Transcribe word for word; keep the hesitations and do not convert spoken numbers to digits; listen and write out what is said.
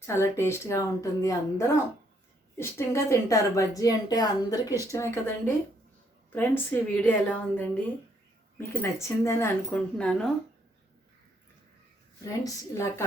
చాలా టేస్ట్గా ఉంటుంది. అందరం ఇష్టంగా తింటారు. బజ్జీ అంటే అందరికీ ఇష్టమే కదండి. ఫ్రెండ్స్, ఈ వీడియో ఎలా ఉందండి? మీకు నచ్చిందని అనుకుంటున్నాను. ఫ్రెండ్స్, ఇలా.